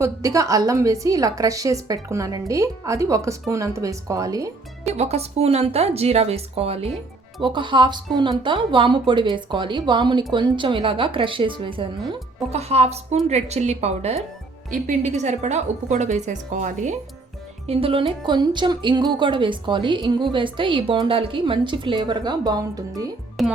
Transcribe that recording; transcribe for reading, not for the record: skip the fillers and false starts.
కొద్దిగా అల్లం వేసి ఇలా క్రష్ చేసి పెట్టుకున్నానండి. అది ఒక స్పూన్ అంత వేసుకోవాలి. ఒక స్పూన్ అంత జీరా వేసుకోవాలి. ఒక హాఫ్ స్పూన్ అంత వాము పొడి వేసుకోవాలి. వాముని కొంచెం ఇలాగా క్రష్ చేసి వేసాను. ఒక half spoon red chilli powder. ఈ పిండికి సరిపడా ఉప్పు కూడా వేసేసుకోవాలి. ఇందులోనే కొంచెం ఇంగు కూడా వేసుకోవాలి. ఇంగు వేస్తే ఈ బోండాలకి మంచి ఫ్లేవర్గా బాగుంటుంది.